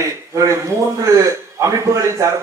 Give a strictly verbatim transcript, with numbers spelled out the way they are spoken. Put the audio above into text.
மூன்று அமைப்புகளின் சார்பாக.